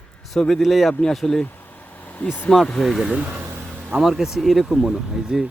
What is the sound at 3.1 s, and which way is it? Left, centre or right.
Speech, centre.